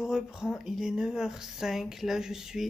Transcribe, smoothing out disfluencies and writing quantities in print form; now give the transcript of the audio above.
Je reprends, il est 9h05, là je suis.